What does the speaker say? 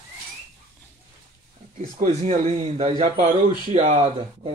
Que coisinha linda. Aí já parou o chiado.